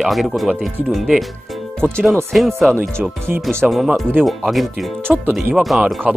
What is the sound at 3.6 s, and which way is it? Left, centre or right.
Speech, centre.